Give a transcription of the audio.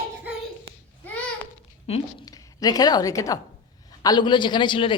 রেখে দাও, রেখে দাও আলুগুলো যেখানে ছিল।